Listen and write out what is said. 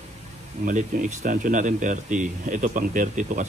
Maliit yung extension natin, 30. Ito pang 32 kasi.